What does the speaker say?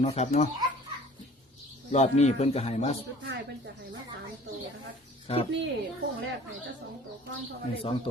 เนาะครับเนาะ รอบนี้เพิ่นก็ให้มา สุดท้ายเพิ่นจะให้มาสามตัวนะคะ ครับ คลิปนี้โค้งแรกให้จะสองตัวก้อนเพราะว่า ให้สองตัว